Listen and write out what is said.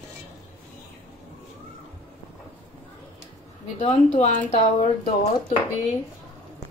We don't want our dough to be